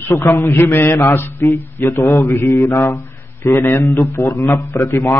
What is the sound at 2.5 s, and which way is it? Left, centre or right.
Mantra, left.